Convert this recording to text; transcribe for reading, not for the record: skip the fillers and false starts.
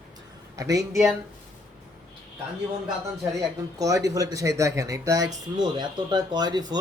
একটা ইন্ডিয়ান কাঞ্জিভরম কাতান শাড়ি, একদম কোয়ালিটিফুল একটা শাড়ি। দেখেন এটা স্মুথ, এতটা কোয়ালিটিফুল।